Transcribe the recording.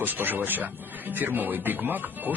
Споживача. Фірмовий Біг Мак.